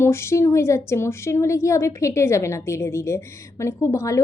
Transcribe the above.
মসৃণ হয়ে যাচ্ছে। মসৃণ হলে কী হবে, ফেটে যাবে না তেলে দিলে, মানে খুব ভালো।